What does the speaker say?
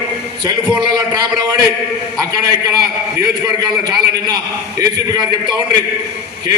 Cell ఫోన్లలో ట్రాప్ల పడి అక్కడ ఇక్కడ నియోజకవర్గాల్లో చాలా నిన్న ఏసీపీ గారు చెప్తా ఉండ్రి.